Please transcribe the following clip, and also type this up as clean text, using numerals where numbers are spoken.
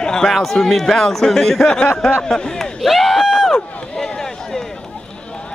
Bounce with me, bounce with me.